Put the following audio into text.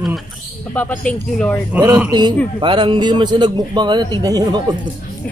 Mapapa-thank you, Lord. Pero tingin, parang hindi naman siya nagmukbang kanina. Tignan niyo naman kung.